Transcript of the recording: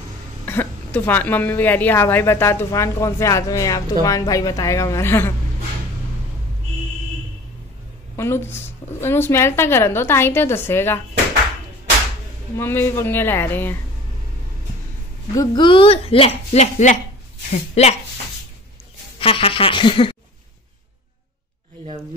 तूफान, मम्मी भी कह रही है हाँ भाई बता तूफान कौन से हाथ में है, अब तूफान भाई बताएगा हमारा। उन्होंने स्मेल तो करन दो ताई तो दसेगा। मम्मी भी पंगे ले रहे हैं। गुग्गू ले ले ले ले। हा हा हा। I love you.